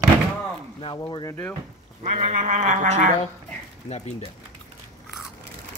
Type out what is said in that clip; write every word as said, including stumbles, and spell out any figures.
Now what we're gonna do is we're gonna dip a Cheeto in that bean dip.